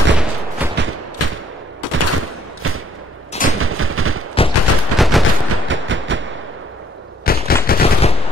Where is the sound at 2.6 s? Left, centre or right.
Right.